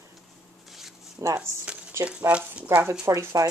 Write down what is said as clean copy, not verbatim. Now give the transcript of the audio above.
And that's Graphic 45.